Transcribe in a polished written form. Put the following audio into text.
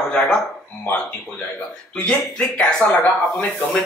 हो जाएगा? मालती हो जाएगा। तो ये ट्रिक कैसा लगा आप हमें कमेंट।